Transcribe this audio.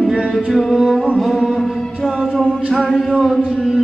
越久，家中才有。